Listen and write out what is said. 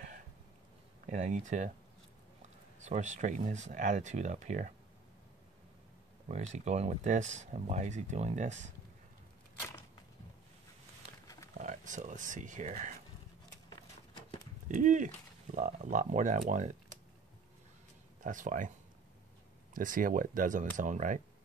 And I need to sort of straighten his attitude up here. Where is he going with this? And why is he doing this? All right, so let's see here. Eee, a lot more than I wanted. That's fine. Let's see what it does on its own, right?